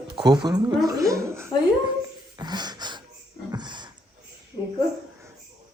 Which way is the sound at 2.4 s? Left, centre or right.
Centre.